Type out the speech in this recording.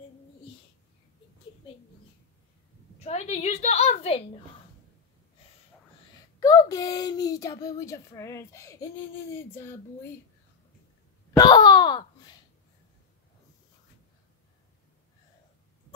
Try to use the oven. Go get me up with your friends. And then it's a boy. Ah!